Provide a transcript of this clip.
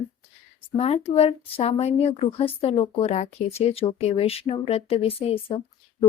Smart વ્રત સામાન્ય ગૃહસ્થ લોકો રાખે છે. જોકે વૈષ્ણવ વ્રત વિશેષ.